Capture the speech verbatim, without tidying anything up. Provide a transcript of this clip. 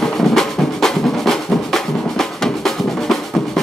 (no speech)